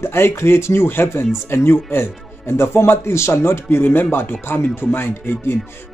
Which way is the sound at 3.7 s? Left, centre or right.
Left.